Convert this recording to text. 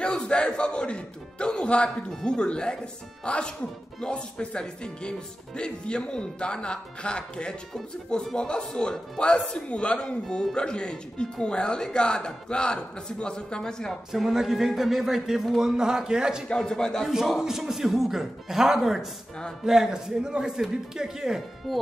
Meus velho favorito. Então, no hype do Hogwarts Legacy, acho que o nosso especialista em games devia montar na raquete como se fosse uma vassoura, para simular um voo pra gente. E com ela ligada, claro, pra simulação ficar mais real. Semana que vem também vai ter voando na raquete. Que é onde você vai dar E o jogo chama-se Hogwarts Legacy. Ainda não recebi porque aqui é.